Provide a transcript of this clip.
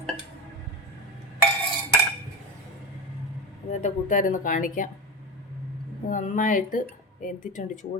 അതെന്റെ കൂട്ടുകാരൊന്ന് കാണിക്കാം. ഇത് നന്നായിട്ട് വെന്തിട്ടുണ്ട്. ചൂട്.